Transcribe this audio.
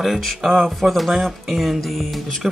For the lamp in the description.